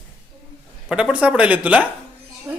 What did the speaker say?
पटापट सापडायले तुला.